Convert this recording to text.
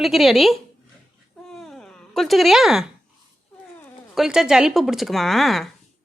குளிக்கிறியாடி? குளிச்சுக்கிறியா? குளிச்சா ஜலிப்பு பிடிச்சிக்குமா?